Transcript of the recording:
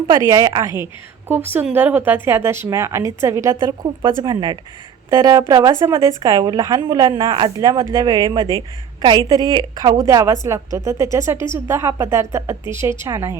पर्याय आहे. खूप सुंदर होतात ह्या दशम्या आणि चवीला तर खूपच भन्नाट. तर प्रवासामध्येच काय हो, लहान मुलांना आदल्यामधल्या वेळेमध्ये काहीतरी खाऊ द्यावाच लागतो, तर त्याच्यासाठी सुद्धा हा पदार्थ अतिशय छान आहे.